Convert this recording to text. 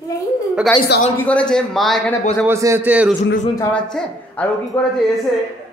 তো গাইস তখন কি করেছে, মা এখানে বসে বসে হচ্ছে রসুন রসুন ছাড়াচ্ছে, আর ও কি করেছে এসে।